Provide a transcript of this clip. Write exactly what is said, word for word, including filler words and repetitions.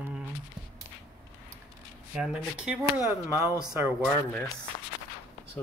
Um, and then the keyboard and mouse are wireless, so.